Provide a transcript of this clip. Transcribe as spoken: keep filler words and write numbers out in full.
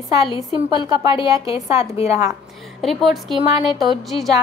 साली सिंपल कपाड़िया के साथ भी रहा। रिपोर्ट्स की माने तो जीजा।